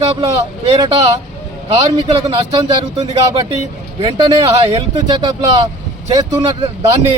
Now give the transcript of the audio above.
చెకప్ల పేరట కార్మికులకు నష్టం జరుగుతుంది కాబట్టి వెంటనే ఆ హెల్త్ చెకప్ల చేస్తున్న దాన్ని.